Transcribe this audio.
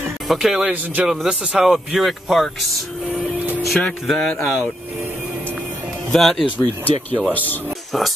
Okay, ladies and gentlemen, this is how a Buick parks. Check that out. That is ridiculous.